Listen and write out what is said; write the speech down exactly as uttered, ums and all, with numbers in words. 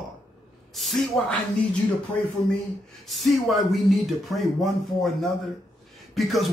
See why I need you to pray for me? See why we need to pray one for another? Because